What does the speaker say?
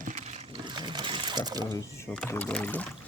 কাঁকড়া হয়েছে সবচেয়ে বড়।